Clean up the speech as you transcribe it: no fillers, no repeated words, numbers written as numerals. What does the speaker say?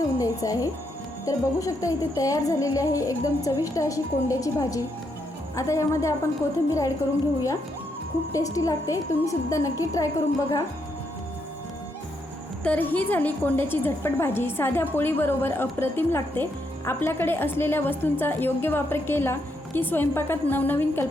ठेवून द्यायचं आहे. तर बघू शकता, इथे तयार झालेली आहे एकदम चविष्ट अशी कोंड्याची भाजी. आता यामध्ये आपण कोथिंबीर ॲड करून घेऊया. खूप टेस्टी लागते, तुम्हीसुद्धा नक्की ट्राय करून बघा. तर ही झाली कोंड्याची झटपट भाजी. साध्या पोळीबरोबर अप्रतिम लागते. आपल्याकडे असलेल्या वस्तूंचा योग्य वापर केला की स्वयंपाकात नवनवीन कल्पना.